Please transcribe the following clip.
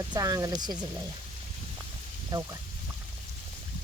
चांगलं शिजलं या. हो का?